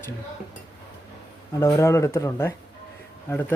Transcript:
അവിടെ ഒരാളെടുത്തിട്ടുണ്ടേ. അടുത്ത.